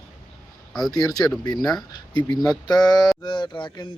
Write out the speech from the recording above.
അത് തീർച്ചയായിട്ടും. പിന്നെ ഇന്നത്തെ ട്രാക്ക്.